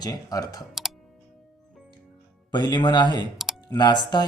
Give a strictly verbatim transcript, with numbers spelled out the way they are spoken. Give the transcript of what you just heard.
अर्थ. पहिली म्हण आहे, नाचता.